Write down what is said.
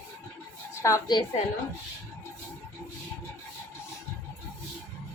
Stop చేశాను.